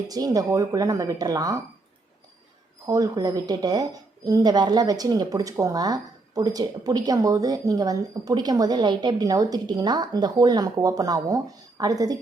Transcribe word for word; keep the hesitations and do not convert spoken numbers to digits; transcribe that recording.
வச்சு இந்த ஹோல்குள்ளே நம்ம விட்டுறலாம். ஹோல்குள்ளே விட்டுட்டு இந்த விரலை வச்சு நீங்கள் பிடிச்சிக்கோங்க. பிடிச்சி பிடிக்கும்போது நீங்கள் வந்து பிடிக்கும்போதே லைட்டாக இப்படி நவுத்திக்கிட்டிங்கன்னா இந்த ஹோல் நமக்கு ஓப்பன் ஆகும். அடுத்தது.